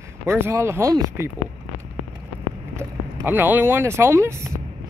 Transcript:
Where's all the homeless people? I'm the only one that's homeless?